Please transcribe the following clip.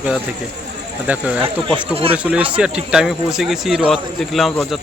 কলকাতা থেকে। আর দেখো এত কষ্ট করে চলে এসেছি আর ঠিক টাইমে পৌঁছে গেছি। রথ দেখলাম, রথযাত্রা।